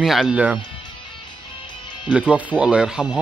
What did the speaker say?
اللي توفوا الله يرحمهم.